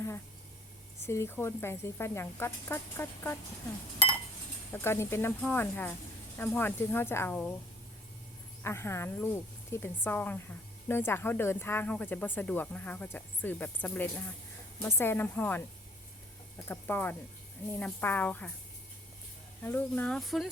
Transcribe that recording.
นะคะ ซิลิโคนแปรงสีฟันอย่างก๊อตก๊อตก๊อตก๊อตค่ะ แล้วก็นี่เป็นน้ำห้อนค่ะ น้ำห้อนซึ่งเขาจะเอา อาหารลูกที่เป็นซองค่ะ เนื่องจากเขาเดินทางเขาก็จะบ่สะดวกนะคะเขาจะซื้อแบบสำเร็จนะคะ มาแช่น้ำห้อน แล้วก็ป้อน อันนี้น้ำเปล่าค่ะ นะลูกเนาะฟุ้น